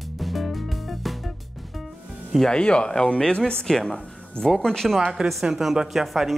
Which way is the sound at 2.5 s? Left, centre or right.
Left.